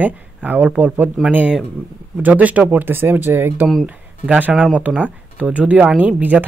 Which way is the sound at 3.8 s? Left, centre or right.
Right.